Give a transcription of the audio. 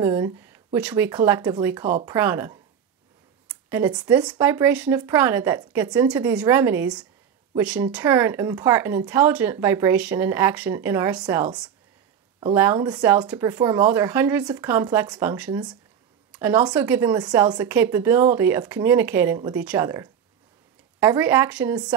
Moon, which we collectively call prana. And it's this vibration of prana that gets into these remedies, which in turn impart an intelligent vibration and action in our cells, allowing the cells to perform all their hundreds of complex functions, and also giving the cells the capability of communicating with each other. Every action in